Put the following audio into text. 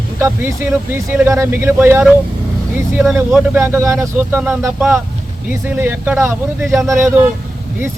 ఇంకా బీసీలు బీసీలుగానే మిగిలిపోయారు. బీసీలని ఓటు బ్యాంకుగానే చూస్తున్నాం తప్ప బీసీలు ఎక్కడ అభివృద్ధి చెందలేదు. బీసీ.